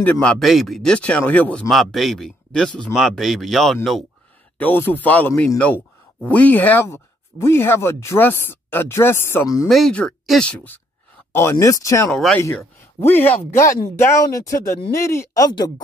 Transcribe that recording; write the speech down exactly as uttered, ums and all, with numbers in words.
My baby. This channel here was my baby. This was my baby. Y'all know. Those who follow me know. We have we have addressed addressed some major issues on this channel right here. We have gotten down into the nitty of the